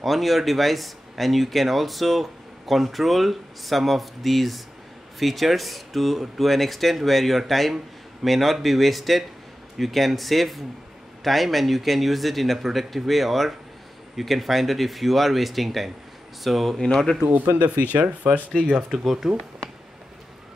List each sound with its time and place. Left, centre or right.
0.0 s speech: centre
17.6 s speech: right
18.8 s speech: centre